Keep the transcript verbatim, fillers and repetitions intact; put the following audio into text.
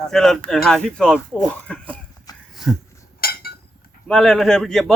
เทื่อละห้าสิบสอบโอ้ มาแล้วเราเธอไปเหยียบบ่